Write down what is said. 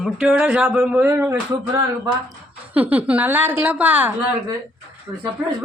முட்டையோட சாப்பிடும்போது நல்லா சூப்பராக இருக்குப்பா. நல்லா இருக்குல்லப்பா. நல்லா இருக்கு. ஒரு சர்ப்ரைஸ்.